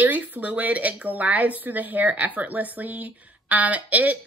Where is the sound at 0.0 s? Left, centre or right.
Right.